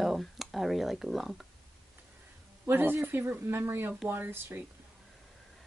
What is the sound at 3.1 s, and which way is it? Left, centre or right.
Speech, right.